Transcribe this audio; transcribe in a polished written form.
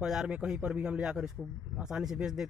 बाज़ार में कहीं पर भी हम ले जाकर इसको आसानी से बेच देते।